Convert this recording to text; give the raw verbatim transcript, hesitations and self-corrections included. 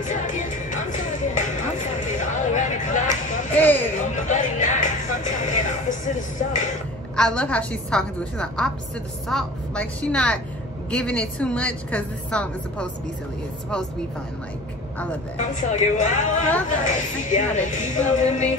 Talking, I'm talking, I'm talking all around the clock. I'm Hey. Talking, not. I'm talking opposite of soft. I love how she's talking to her. She's like opposite of soft. Like she not giving it too much because this song is supposed to be silly. It's supposed to be fun. Like, I love that. I'm talking wild, wild thoughts. You gotta keep up with me.